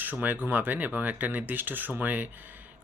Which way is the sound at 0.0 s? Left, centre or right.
Right.